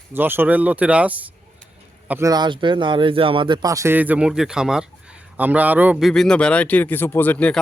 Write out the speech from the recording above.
যশোরের লতিরাজ, আপনারা আসবেন। আর এই যে আমাদের পাশে এই যে মুরগির খামার, আমরা আরও বিভিন্ন ভ্যারাইটির কিছু প্রজেক্ট নিয়ে।